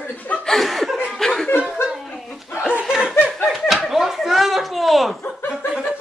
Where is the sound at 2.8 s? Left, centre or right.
Centre.